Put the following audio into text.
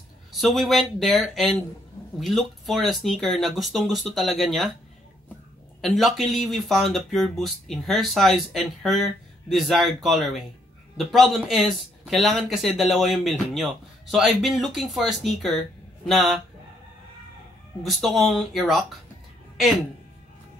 So we went there and we looked for a sneaker na gustong-gusto talaga niya. And luckily, we found the Pure Boost in her size and her desired colorway. The problem is, kailangan kasi dalawa yung bilhin nyo. So I've been looking for a sneaker na gusto kong i-rock and